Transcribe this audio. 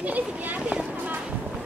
这个是。